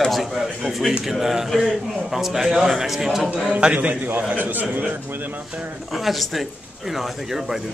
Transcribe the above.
Hopefully he can bounce back and play the next game too. How do you think the offense was smoother with him out there? I just think, I think everybody did.